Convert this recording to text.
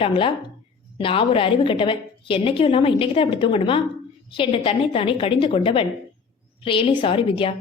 நான் ஒரு அறிவு கெட்டவன், என்னைக்கும் இல்லாம இன்னைக்கு தான் இப்படி தூங்கணுமா என்று தன்னைத்தானே கடிந்து கொண்டவன், ரியலி சாரி வித்யா,